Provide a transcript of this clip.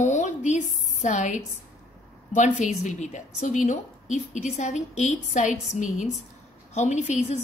All these sides, one face will be there. So we know if it is having 8 sides means how many faces